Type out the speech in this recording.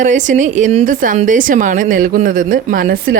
ജനറേഷന് എന്ത് സന്ദേശമാണ് നൽകുന്നതെന്ന് മനസ്സിലാ.